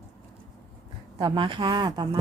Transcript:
ต่อมาค่ะ ต่อมา